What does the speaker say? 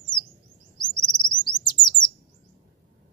(no speech)